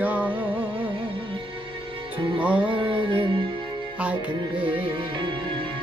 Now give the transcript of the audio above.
Are to more than I can be.